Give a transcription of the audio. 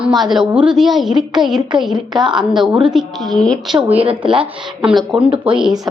நம்ம அதில் உறுதியாக இருக்க இருக்க இருக்க அந்த உறுதிக்கு ஏற்ற உயரத்தில் நம்மளை கொண்டு போய்.